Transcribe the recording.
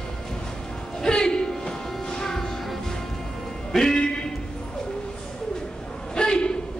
Hey! Beep! Hey!